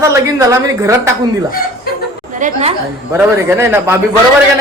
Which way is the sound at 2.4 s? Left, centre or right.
Right.